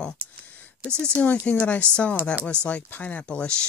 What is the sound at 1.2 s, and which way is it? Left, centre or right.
Speech, left.